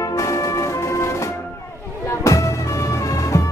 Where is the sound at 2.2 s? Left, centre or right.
Left.